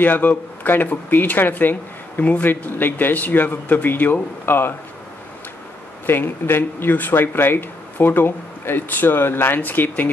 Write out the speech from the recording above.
You have a kind of a page kind of thing. You move it like this, you have the video thing. Then you swipe right, photo, it's a landscape thing.